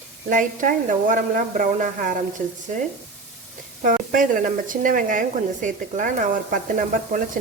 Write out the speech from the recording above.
லைட்டாக இந்த ஓரம்லாம் ப்ரௌன் ஆக ஆரம்பிச்சிருச்சு. இப்போ இதில் நம்ம சின்ன வெங்காயம் கொஞ்சம் சேர்த்துக்கலாம். நான் ஒரு 10 நம்பர் போல் சின்ன